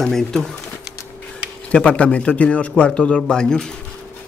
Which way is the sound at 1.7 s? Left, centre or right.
Left.